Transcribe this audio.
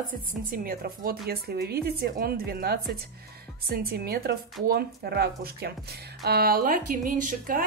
Сантиметров. Вот, если вы видите, он 12 сантиметров по ракушке. Лаки меньшика.